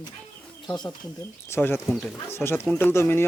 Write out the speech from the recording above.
6-7 quintal. 6-7 quintal. 6-7 quintal তো minimum.